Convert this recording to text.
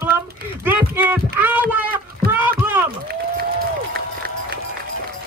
This is our problem.